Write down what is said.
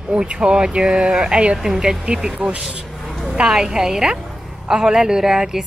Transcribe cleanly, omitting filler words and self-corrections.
Úgyhogy eljöttünk egy tipikus tájhelyre, ahol előre elkészítették.